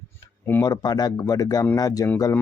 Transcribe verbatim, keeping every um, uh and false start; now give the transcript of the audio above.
ઉમરપાડા વડગામના જંગલમાં.